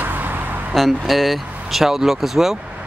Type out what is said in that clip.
And a child lock as well.